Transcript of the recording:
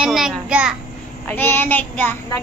Nagga.